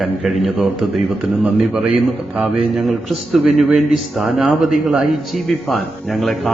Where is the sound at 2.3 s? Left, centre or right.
Centre.